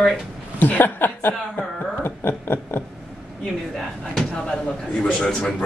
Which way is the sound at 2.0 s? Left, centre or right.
Left.